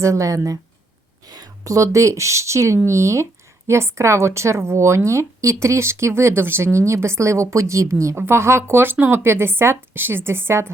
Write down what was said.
Зелене. Плоди щільні, яскраво червоні і трішки видовжені, ніби сливоподібні. Вага кожного 50-60.